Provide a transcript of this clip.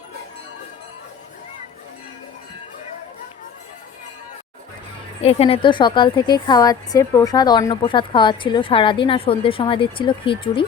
এখানে তো সকাল থেকেই খাওয়াচ্ছে প্রসাদ, অন্নপ্রসাদ খাওয়াচ্ছিল সারাদিন, আর সন্ধ্যের সময় দিচ্ছিল খিচুড়ি।